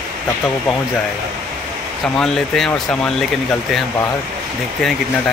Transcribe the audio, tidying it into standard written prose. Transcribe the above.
तब तक वो पहुंच जाएगा। सामान लेते हैं और सामान लेके निकलते हैं बाहर, देखते हैं कितना टाइम।